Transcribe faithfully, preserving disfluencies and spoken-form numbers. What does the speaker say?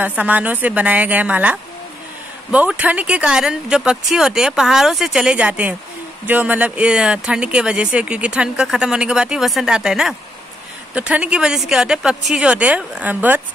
सामानों से बनाया गया माला। बहुत ठंड के कारण जो पक्षी होते हैं पहाड़ों से चले जाते हैं, जो मतलब ठंड के वजह से, क्योंकि ठंड का खत्म होने के बाद ही वसंत आता है ना, तो ठंड की वजह से क्या होता है, पक्षी जो होते हैं बर्ड्स।